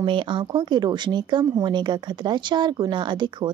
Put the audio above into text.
में आंखों की रोशनी कम होने का खतरा 4 गुना अधिक होता।